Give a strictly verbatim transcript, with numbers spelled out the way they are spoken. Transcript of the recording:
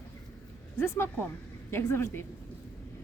За смаком, як завжди.